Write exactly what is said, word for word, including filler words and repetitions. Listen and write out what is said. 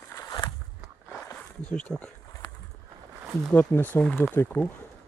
Dosyć tak wilgotne są w dotyku.